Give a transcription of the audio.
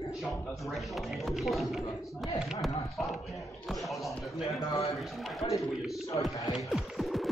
Jump directional and Yeah, no, nice. Yeah, no, I did okay.